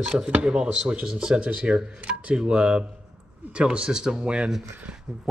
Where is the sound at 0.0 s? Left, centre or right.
Centre.